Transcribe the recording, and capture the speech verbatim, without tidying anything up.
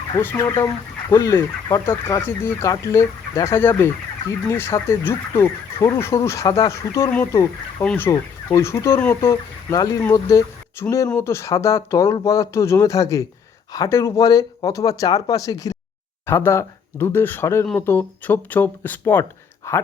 Post-mortem করলে, অর্থাৎ কাঁচি দিয়ে কাটলে দেখা যাবে কিডনির সাথে যুক্ত সরু সরু সাদা সুতোর মতো অংশ। ওই সুতোর মতো নালির মধ্যে চুনের মতো সাদা তরল পদার্থ জমে থাকে। হার্টের উপরে অথবা চারপাশে ঘিরে সাদা দুধের সরের মতো ছোপ ছোপ স্পট। হার্ট।